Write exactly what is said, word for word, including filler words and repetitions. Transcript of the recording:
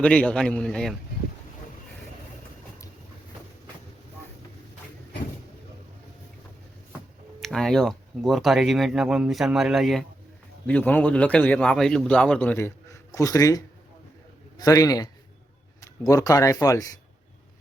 ગળી જાવ સાની મુનીના એમ. હા, જો ગોરખા રેજિમેન્ટના પણ નિશાન મારેલા છે. બીજું ઘણું બધું લખેલું છે, પણ આપણે એટલું બધું આવડતું નથી. Koshari સરીને Gorkha rifles.